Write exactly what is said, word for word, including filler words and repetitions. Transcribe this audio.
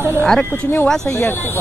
अरे कुछ नहीं हुआ, सही है।